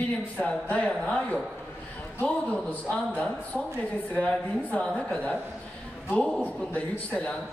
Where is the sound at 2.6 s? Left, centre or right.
Centre.